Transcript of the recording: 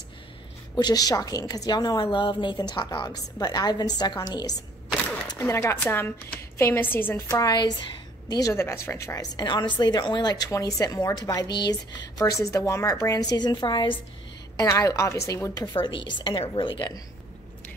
Which is shocking because y'all know I love Nathan's hot dogs, but I've been stuck on these. And then I got some Famous seasoned fries. These are the best french fries. And honestly, they're only like 20 cents more to buy these versus the Walmart brand seasoned fries. And I obviously would prefer these, and they're really good.